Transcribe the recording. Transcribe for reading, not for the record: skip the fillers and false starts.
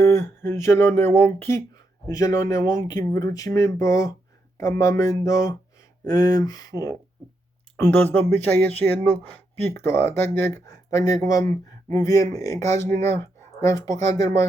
Zielone Łąki. Zielone Łąki wrócimy, bo tam mamy do zdobycia jeszcze jedno pikto, a tak jak wam mówiłem, każdy nasz bohater ma.